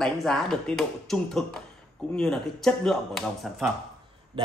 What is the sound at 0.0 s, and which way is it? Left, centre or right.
Speech, centre.